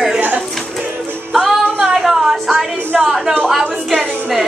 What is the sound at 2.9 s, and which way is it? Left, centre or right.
Speech, centre.